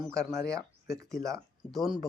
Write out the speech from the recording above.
करणाऱ्या व्यक्तीला दोन.